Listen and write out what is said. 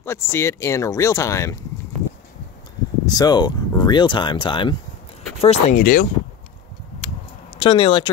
Let's see it in real time. So, real time time. First thing you do, turn the electric